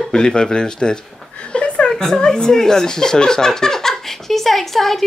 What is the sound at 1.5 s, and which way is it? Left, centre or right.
Chuckle, left.